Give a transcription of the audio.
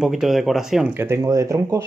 poquito de decoración que tengo de troncos.